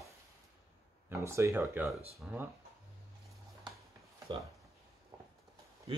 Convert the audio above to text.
And we'll see how it goes, all right? So,